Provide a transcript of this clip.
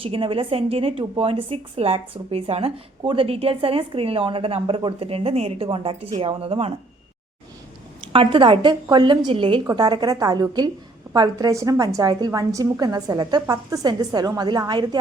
ഉദ്ദേശിക്കുന്ന വില സെന്റിന് 2.6 ലാക്സ് റുപ്പീസാണ്. കൂടുതൽ ഡീറ്റെയിൽസ് അറിയാൻ സ്ക്രീനിൽ ഓണറുടെ നമ്പർ കൊടുത്തിട്ടുണ്ട്, നേരിട്ട് കോൺടാക്ട് ചെയ്യാവുന്നതുമാണ്. അടുത്തതായിട്ട് കൊല്ലം ജില്ലയിൽ കൊട്ടാരക്കര താലൂക്കിൽ പവിത്രേശ്വരം പഞ്ചായത്തിൽ വഞ്ചിമുക്ക് എന്ന സ്ഥലത്ത് 10 സെന്റ് സ്ഥലവും അതിൽ 1000.